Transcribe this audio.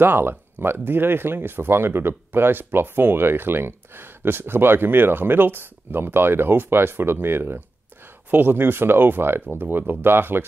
Dalen. Maar die regeling is vervangen door de prijsplafondregeling. Dus gebruik je meer dan gemiddeld, dan betaal je de hoofdprijs voor dat meerdere. Volg het nieuws van de overheid, want er wordt nog dagelijks